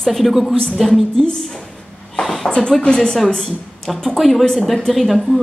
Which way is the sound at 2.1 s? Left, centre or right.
Centre.